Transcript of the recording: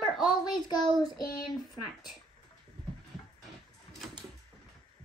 Always goes in front.